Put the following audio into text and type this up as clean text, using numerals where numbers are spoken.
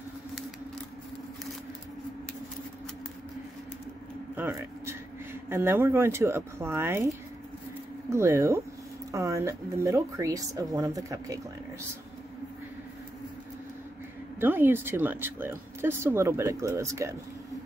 All right, and then we're going to apply glue on the middle crease of one of the cupcake liners. Don't use too much glue, just a little bit of glue is good.